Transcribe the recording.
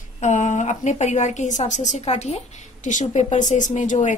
अपने परिवार के हिसाब से उसे काटिए। टिश्यू पेपर से इसमें जो